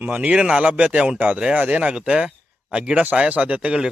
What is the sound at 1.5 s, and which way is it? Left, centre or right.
Speech, right.